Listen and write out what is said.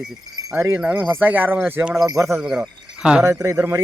ಅಂದ್ರೆ ಈಗ ನಾವು ಹೊಸಾಗಿ ಯಾರು ಸೇವೆ ಮಾಡೋಕೆ ಗೊತ್ತಾಗ್ಬೇಕ್ರ. ಐತ್ರಿ ಇದ್ರ ಮರಿ.